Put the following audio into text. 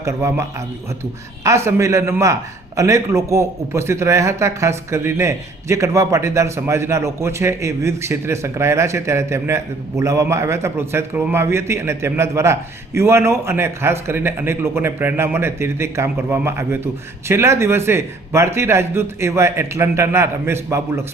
કરવામાં આવ્યું હતું. આ સંમેલનમાં અનેક લોકો ઉપસ્થિત રહ્યા હતા. ખાસ કરીને જે કડવા પાટીદાર સમાજના લોકો છે એ વિવિધ ક્ષેત્રે સંકળાયેલા છે, ત્યારે તેમને બોલાવવામાં આવ્યા હતા, પ્રોત્સાહિત કરવામાં આવી હતી અને તેમના દ્વારા યુવાનો અને ખાસ કરીને અનેક લોકોને પ્રેરણા મળે તે રીતે કામ કરવામાં આવ્યું હતું. છેલ્લા દિવસે ભારતીય રાજદૂત એવા એટલાન્ટાના રમેશ બાબુ.